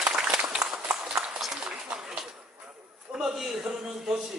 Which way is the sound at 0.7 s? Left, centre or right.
Centre.